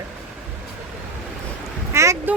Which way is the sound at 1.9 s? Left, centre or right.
Right.